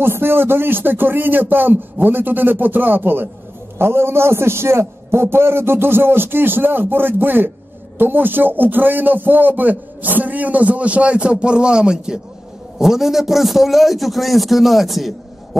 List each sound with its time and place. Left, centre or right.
0.0 s a man's voice: right
3.7 s a man's voice: right; by 15.1 s centre